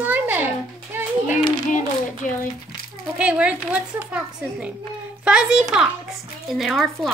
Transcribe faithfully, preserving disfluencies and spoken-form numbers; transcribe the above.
Slime bag. Yeah, you handle it, Jelly. Okay, where? What's the fox's name? Fuzzy Fox. And they are fluffy.